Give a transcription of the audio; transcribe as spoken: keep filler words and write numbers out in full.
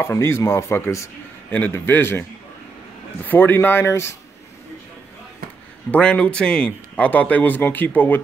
From these motherfuckers in the division. The forty-niners, brand new team. I thought they was gonna keep up with